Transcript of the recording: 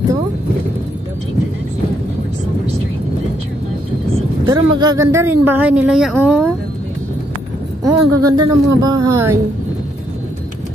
Ito. Pero magaganda rin bahay nila ya, oh. Oh, ang gaganda ng mga bahay.